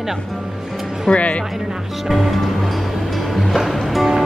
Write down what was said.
No. Right. It's not international.